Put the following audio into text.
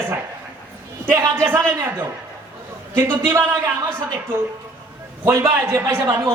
চাই, টেকা যে সালে নিয়ে দেও, কিন্তু দিবার আগে আমার সাথে একটু কইবা যে পয়সা আমি।